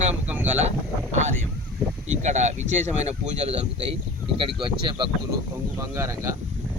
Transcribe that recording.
ముఖం గల ఆలయం. ఇక్కడ విశేషమైన పూజలు జరుగుతాయి. ఇక్కడికి వచ్చే భక్తులు కొంగు బంగారంగా.